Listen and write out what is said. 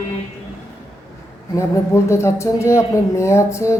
মানে আপনি বলতে চাচ্ছেন যে আপনার মেয়ে আছে।